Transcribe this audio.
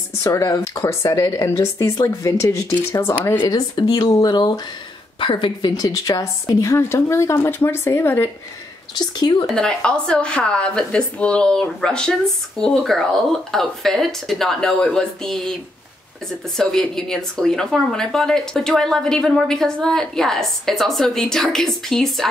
Sort of corseted and just these like vintage details on it. It is the little perfect vintage dress. And yeah, I don't really got much more to say about it. It's just cute. And then I also have this little Russian schoolgirl outfit. Did not know it was the, is it the Soviet Union school uniform when I bought it? But do I love it even more because of that? Yes. It's also the darkest piece.